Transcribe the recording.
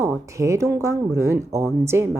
대동강물은 언제